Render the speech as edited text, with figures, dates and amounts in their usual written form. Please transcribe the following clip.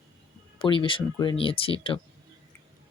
পরিবেশন করে নিয়েছি একটা।